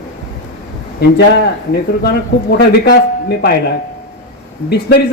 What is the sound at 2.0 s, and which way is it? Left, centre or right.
Speech, left.